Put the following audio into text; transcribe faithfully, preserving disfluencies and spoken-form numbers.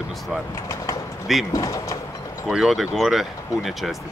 Jednu stvar. Dim koji ode gore pun je čestica.